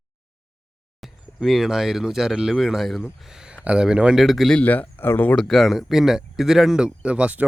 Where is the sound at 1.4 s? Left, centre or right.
Centre.